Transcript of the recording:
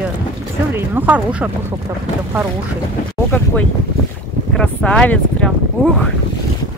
Все время. Ну, хороший окушок такой, хороший. О, какой красавец прям. Ух!